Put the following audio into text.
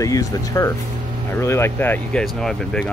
They use the turf. I really like that. You guys know I've been big